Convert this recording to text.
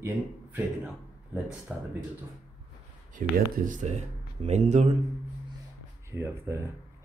In Friedenau. Let's start the video tour. Here we are, this is the main door. Here you have the